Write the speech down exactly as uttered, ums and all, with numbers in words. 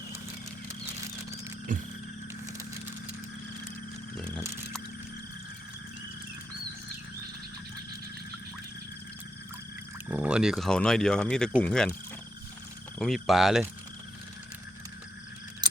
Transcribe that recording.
เบิ่งครับ โอ้อันนี้ก็เขาน้อยเดียวครับมีแต่กุ้งเพื่อน บ่มีปลาเลย